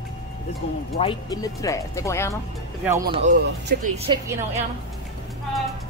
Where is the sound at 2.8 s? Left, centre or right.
Centre.